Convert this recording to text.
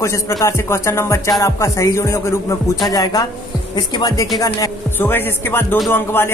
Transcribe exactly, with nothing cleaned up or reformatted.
कुछ इस प्रकार से क्वेश्चन नंबर चार आपका सही जोड़ियों के रूप में पूछा जाएगा। इसके बाद देखिएगा next. So guys इसके बाद दो दो अंक वाले।